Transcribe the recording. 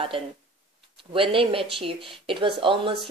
When they met you, it was almost